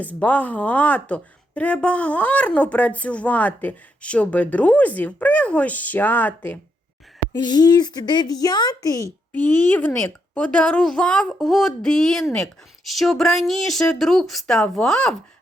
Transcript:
Багато, треба гарно працювати, щоби друзів пригощати. Гість дев'ятий, півник, подарував годинник, щоб раніше друг вставав.